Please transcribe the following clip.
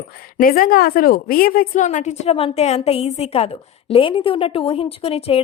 నిజంగా అసలు విఎఫ్ఎక్స్లో నటించడం అంటే అంత ఈజీ కాదు. లేనిది ఉన్నట్టు ఊహించుకుని చేయడం.